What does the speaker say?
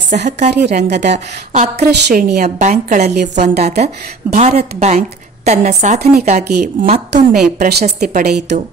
ಸಹಕಾರಿ ರಂಗದ ಅಗ್ರಶ್ರೇಣಿಯ ಬ್ಯಾಂಕ್ಗಳಲ್ಲಿ ಒಂದಾದ ಭಾರತ್ ಬ್ಯಾಂಕ್ ತನ್ನ ಸಾಧನೆಗಾಗಿ ಮತ್ತೊಮ್ಮೆ ಪ್ರಶಸ್ತಿ ಪಡೆಯಿತು.